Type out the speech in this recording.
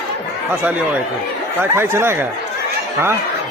हसाली बघा इथे. काय खायचं नाही का? हा.